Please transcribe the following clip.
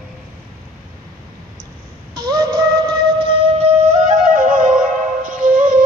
(no speech)